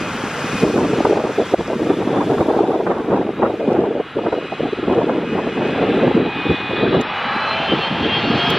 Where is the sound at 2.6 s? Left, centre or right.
Centre.